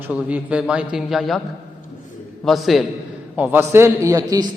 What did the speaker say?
Чоловік, ви маєте ім'я як? Василь. О, Василь і якийсь.